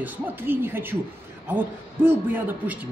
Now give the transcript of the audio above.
Смотри, не хочу. А вот был бы я, допустим,